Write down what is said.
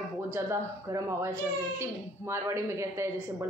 बहुत ज़्यादा गर्म हवाएं चल रही थी। मारवाड़ी में कहते हैं जैसे।